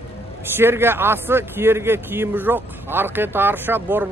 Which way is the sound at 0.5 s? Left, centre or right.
Centre.